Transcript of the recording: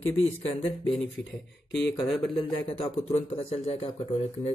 के भी इसके अंदर बेनिफिट है कि ये कलर बदल जाएगा तो आपको तुरंत पता चल जाएगा आपका टॉयलेट क्लीनर।